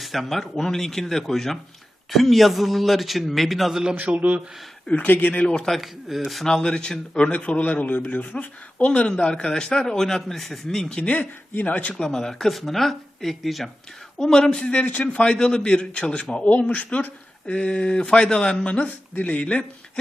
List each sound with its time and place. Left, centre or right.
0.0 s speech: centre
3.7 s speech: centre
3.9 s speech: right
4.9 s a man's voice: left
5.6 s speech: centre
6.4 s a man's voice: centre
8.9 s a man's voice: centre
10.8 s speech: centre
11.1 s a man's voice: left
11.9 s a man's voice: centre
14.7 s speech: left
16.5 s a man's voice: left
17.4 s a man's voice: left